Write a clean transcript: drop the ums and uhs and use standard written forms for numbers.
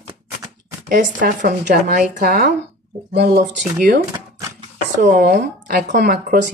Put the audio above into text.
Esther from Jamaica, one love to you. So I come across.